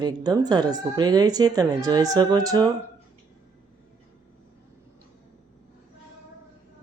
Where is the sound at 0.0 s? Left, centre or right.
Centre.